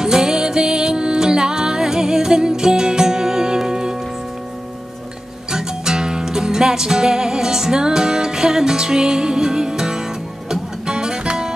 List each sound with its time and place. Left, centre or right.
0.0 s music: centre
5.5 s music: centre